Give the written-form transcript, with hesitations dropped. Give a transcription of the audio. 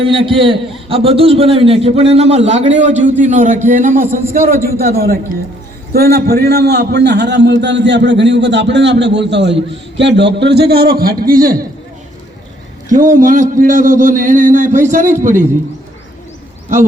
નાખીએ, આ બધું જ બનાવી નાખીએ, પણ એનામાં લાગણીઓ જીવતી ન રાખીએ, એનામાં સંસ્કારો જીવતા ન રાખીએ, તો એના પરિણામો આપણને સારા મળતા નથી. આપણે ઘણી વખત આપણે ને આપણે બોલતા હોઈએ કે આ ડૉક્ટર છે કે હારો ખાટકી છે, કેવો માણસ પીડાતો હતો ને એણે એના પૈસાની જ પડી હતી. આ.